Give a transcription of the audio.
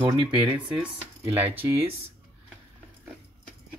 Joniperes is, elaichi is.